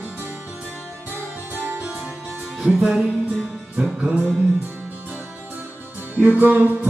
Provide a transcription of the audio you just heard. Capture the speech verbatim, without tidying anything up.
二人で抱かれ行こう。